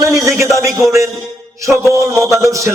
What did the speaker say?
নিজেকে দাবি করেন সকল মতাদর্শের।